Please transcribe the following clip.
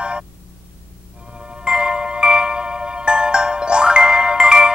(no speech)